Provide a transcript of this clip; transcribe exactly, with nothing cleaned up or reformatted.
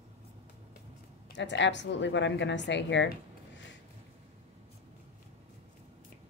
That's absolutely what I'm gonna say here.